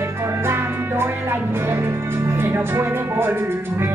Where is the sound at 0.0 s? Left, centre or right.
Right.